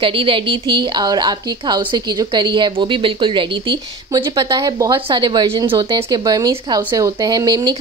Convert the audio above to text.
करी रेडी थी और आपकी खाउसे की जो करी है वो भी बिल्कुल रेडी थी। मुझे पता है बहुत सारे वर्जन्स होते हैं इसके, बर्मीज़ खाउसे होते हैं, मेमनी।